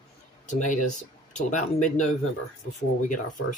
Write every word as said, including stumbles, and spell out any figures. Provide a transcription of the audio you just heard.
tomatoes till about mid-November before we get our first.